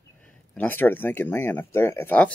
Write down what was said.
And I started thinking, man, if I've